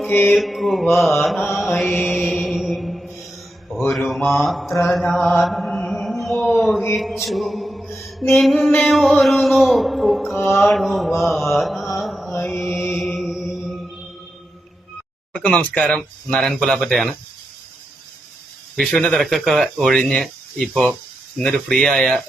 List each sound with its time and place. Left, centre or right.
0.1 s mantra: left
0.3 s speech: centre
2.5 s mantra: centre
3.9 s speech: centre
5.2 s mantra: centre
7.0 s a sound: centre
8.3 s speech: centre
10.3 s mantra: left
10.6 s mantra: centre
12.6 s music: centre
13.0 s music: centre
15.3 s speech: centre
15.8 s speech: centre
19.0 s speech: centre